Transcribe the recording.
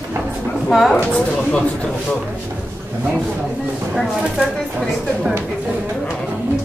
Ha? Kako ćemo sad to isprintati, to je pitanje.